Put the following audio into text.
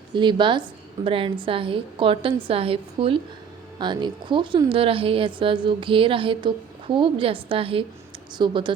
लिबास ब्रँडचा आहे, कॉटनचा आहे फुल आणि खूप सुंदर आहे. याचा जो घेर आहे तो खूप जास्त आहे. सोबतच.